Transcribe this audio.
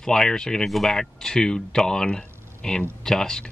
Flyers are going to go back to dawn and dusk.